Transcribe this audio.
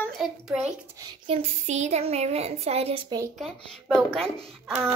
It breaks. You can see the mirror inside is broken.